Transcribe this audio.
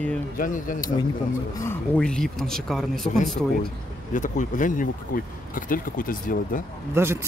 Я не знаю. Ой, не помню. Ой, Липтон шикарный. Сколько он стоит? Я такой, глянь, у него какой коктейль какой-то сделать, да? Даже.